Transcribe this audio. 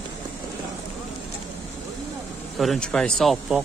To'rtinchi pozitsiya oppoq.